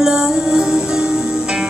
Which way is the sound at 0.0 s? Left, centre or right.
Centre.